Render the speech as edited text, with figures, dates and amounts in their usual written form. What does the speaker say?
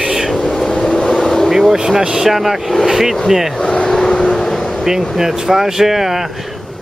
Miłość na ścianach kwitnie. Piękne twarze, a